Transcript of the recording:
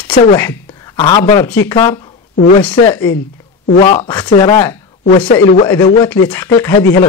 حتى واحد، عبر ابتكار وسائل واختراع وسائل وأدوات لتحقيق هذه.